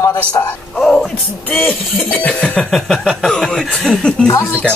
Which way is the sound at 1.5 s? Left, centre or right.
Centre.